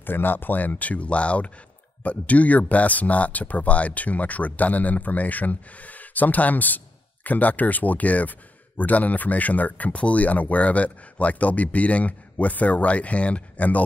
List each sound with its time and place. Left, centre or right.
0.0 s speech: left